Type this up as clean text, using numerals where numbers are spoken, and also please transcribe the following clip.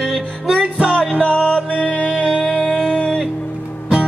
你在哪里？